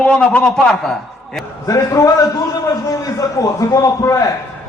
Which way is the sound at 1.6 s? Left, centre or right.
Left.